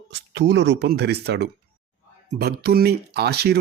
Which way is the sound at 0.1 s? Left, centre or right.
Right.